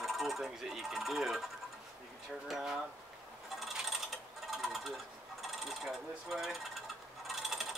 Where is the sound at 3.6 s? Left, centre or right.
Centre.